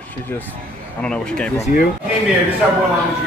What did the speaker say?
She just, I don't know where she came from. You? Came here, this is our boy.